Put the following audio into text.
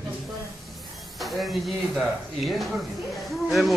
Es niñita y es gordita. Es muy